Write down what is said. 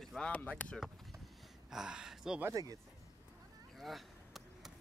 Warm, Dankeschön. So, weiter geht's. Ja.